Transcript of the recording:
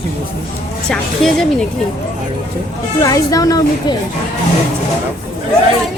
চা খেয়ে যাবি নাকি? একটু রাইস দাও না ওর মুখে।